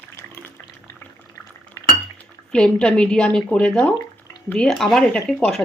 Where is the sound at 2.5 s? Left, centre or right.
Centre.